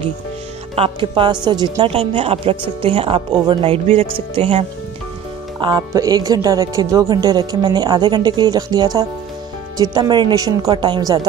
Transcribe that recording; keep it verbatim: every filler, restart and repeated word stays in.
आपके पास जितना टाइम है आप रख सकते हैं, आप ओवरनाइट भी रख सकते हैं, आप एक घंटा रखें, दो घंटे रखें। मैंने आधे घंटे के लिए रख दिया था। जितना मैरिनेशन का टाइम ज़्यादा।